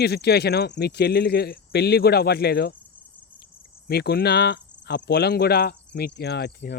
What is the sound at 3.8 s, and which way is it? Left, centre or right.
Speech, left.